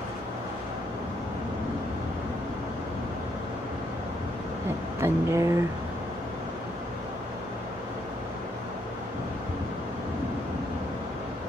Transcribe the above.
That thunder.